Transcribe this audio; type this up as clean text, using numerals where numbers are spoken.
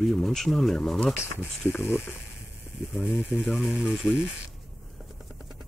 What are you munching on there, Mama? Let's take a look. Did you find anything down there in those leaves?